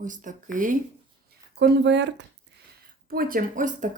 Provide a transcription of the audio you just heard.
Ось такий конверт. Потім ось така.